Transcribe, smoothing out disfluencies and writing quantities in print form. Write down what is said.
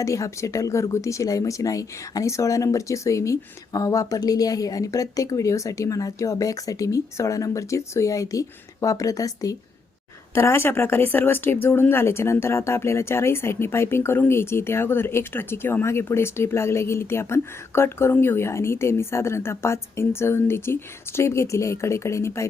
आधी half shuttle घरगुती शिलाई मशीन आहे आणि 16 नंबरची सुई मी वापरलेली आहे आणि प्रत्येक व्हिडिओसाठी म्हणा किंवा बॅगसाठी मी 16 नंबरचीच सुई आहे ती वापरत असते. तर अशा प्रकारे सर्व स्ट्रीप जोडून झाल्याच्या नंतर आता आपल्याला चारही साईडने पायपिंग करून घ्यायची. त्या अगोदर एक्स्ट्राची किंवा मागे पुढे स्ट्रीप लागल्या गेली ती आपण कट करून घेऊया. आणि इथे मी साधारणतः 5 इंच रुंदीची स्ट्रीप घेतलेली आहे. कडेकडेने.